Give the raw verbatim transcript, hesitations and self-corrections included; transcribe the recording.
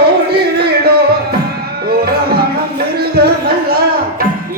ஓடிவிடும். தூரமான மிருகமெல்லாம்.